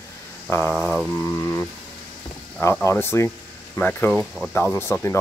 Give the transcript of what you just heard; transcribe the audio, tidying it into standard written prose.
Honestly, Matco, $1,000 something.